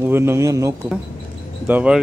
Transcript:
Uve nomia noko. Davar.